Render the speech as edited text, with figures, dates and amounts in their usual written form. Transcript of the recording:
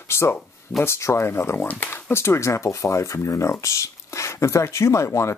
So let's try another one. Let's do example 5 from your notes. In fact, you might want to